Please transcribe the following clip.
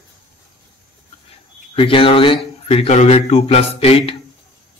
फिर क्या करोगे, फिर करोगे 2 + 8।